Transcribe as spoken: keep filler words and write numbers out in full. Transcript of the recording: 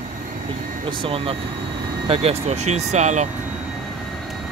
Hogy össze vannak hegesztve a sínszálak.